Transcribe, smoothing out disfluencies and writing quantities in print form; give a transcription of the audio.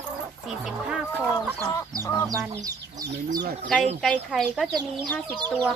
45 ฟองค่ะต่อวัน ไก่ไข่ก็จะมี 50 ตัว